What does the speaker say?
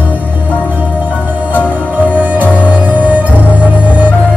(no speech)